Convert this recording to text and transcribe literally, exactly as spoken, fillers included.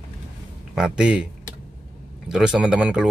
Mati. Terus teman-teman keluar.